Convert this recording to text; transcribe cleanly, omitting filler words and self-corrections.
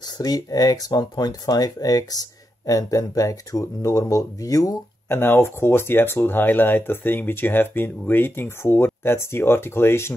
3x, 1.5x, and then back to normal view. And now, of course, the absolute highlight, the thing which you have been waiting for, that's the articulation.